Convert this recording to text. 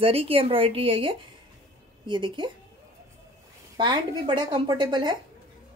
जरी की एम्ब्रॉयडरी है ये। ये देखिए, पैंट भी बड़ा कंफर्टेबल है।